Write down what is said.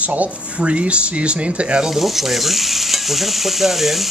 Salt-free seasoning to add a little flavor. We're going to put that in.